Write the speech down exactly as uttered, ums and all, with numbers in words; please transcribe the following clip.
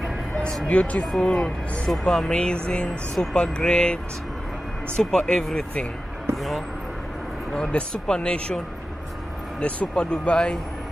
It's beautiful, super amazing, super great, super everything, you know. You know, the super nation, the super Dubai.